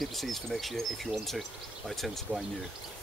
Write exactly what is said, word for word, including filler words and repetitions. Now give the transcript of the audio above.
Keep the seeds for next year if you want to. I tend to buy new.